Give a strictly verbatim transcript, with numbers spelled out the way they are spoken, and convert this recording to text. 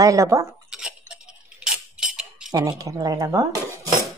লৈ ল'ব, এনেকৈ লৈ ল'ব।